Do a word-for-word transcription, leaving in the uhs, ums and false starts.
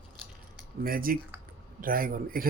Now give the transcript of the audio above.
Magic dragon. এখানে।